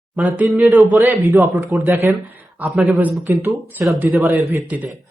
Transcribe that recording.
মানে 3 মিনিটের উপরে ভিডিও আপলোড করে দেখেন, আপনাকে ফেসবুক কিন্তু সেট দিতে পারে এর ভিত্তিতে।